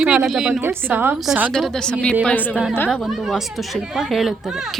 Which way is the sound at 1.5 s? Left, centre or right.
Centre.